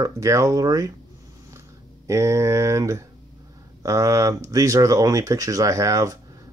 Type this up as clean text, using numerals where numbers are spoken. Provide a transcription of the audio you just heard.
Gallery. And these are the only pictures I have.